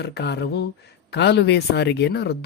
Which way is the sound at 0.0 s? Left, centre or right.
Left.